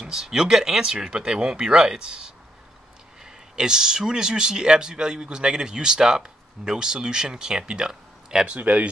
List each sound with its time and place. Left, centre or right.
0.0 s speech: centre
3.5 s speech: centre
8.5 s speech: right